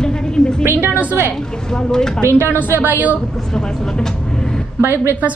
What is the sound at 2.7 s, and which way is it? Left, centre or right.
Speech, right.